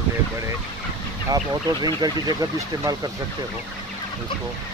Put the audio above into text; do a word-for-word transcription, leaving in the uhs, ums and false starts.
बड़े आप auto drinker की जगह भी इस्तेमाल कर सकते हो इसको।